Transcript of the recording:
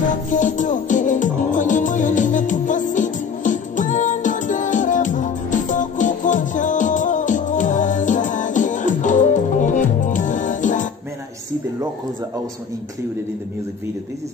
Man, I see the locals are also included in the music video. This is